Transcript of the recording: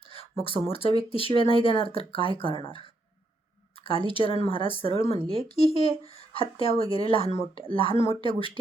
मग समोरचा व्यक्ती शिव्या नाही देणार तर काय करणार? कालीचरण महाराज सरळ म्हणले की हे हत्या वगैरे लहान मोठ्या गोष्टी.